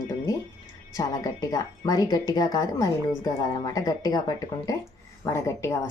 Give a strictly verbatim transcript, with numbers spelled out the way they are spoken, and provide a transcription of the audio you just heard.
ఉంటుంది. చాలా గట్టిగా, మరీ గట్టిగా కాదు, మరీ లూజ్గా కాదనమాట. గట్టిగా పట్టుకుంటే వడ గట్టిగా.